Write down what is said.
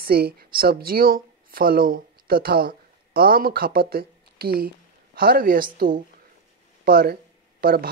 से सब्जियों, फलों तथा आम खपत की हर वस्तु पर।